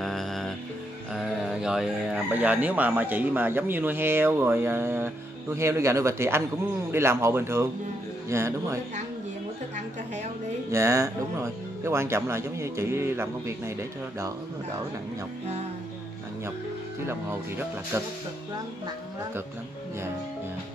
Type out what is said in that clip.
Rồi bây giờ nếu mà chị mà giống như nuôi heo rồi nuôi heo, nuôi gà, nuôi vịt thì anh cũng đi làm hộ bình thường. Dạ đúng rồi. Thức ăn gì mua thức ăn cho heo đi. Dạ đúng rồi. Cái quan trọng là giống như chị làm công việc này để cho đỡ nặng nhọc. Nặng nhọc chứ làm hồ thì rất là cực. Cực lắm, nặng lắm. Cực lắm. Dạ dạ.